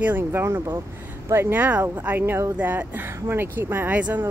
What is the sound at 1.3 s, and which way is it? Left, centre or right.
Speech, right.